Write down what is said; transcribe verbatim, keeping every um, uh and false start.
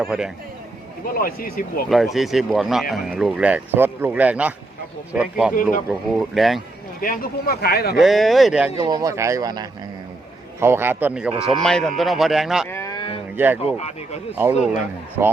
พ่อแดง คิดว่าร้อยสี่สิบบวก ร้อยสี่สิบบวกเนาะเออลูกแรกสดลูกแรกเนาะ ครับผม สดพร้อมลูกตัวผู้แดง แดงคือผู้มาขายเหรอ เฮ้ยแดงก็บ่มาขายวะนะเออเขาขาต้นนี่ก็ผสมไม้ต้นต้นเนาะพ่อแดงเนาะเออแยกลูก เอาลูกเลยสอง